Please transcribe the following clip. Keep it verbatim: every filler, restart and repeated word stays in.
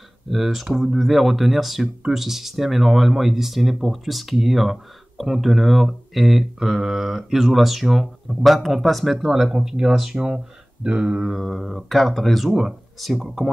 Euh, ce que vous devez retenir, c'est que ce système est normalement est destiné pour tout ce qui est euh, conteneur et euh, isolation. Donc, bah, on passe maintenant à la configuration de carte réseau. C'est comment.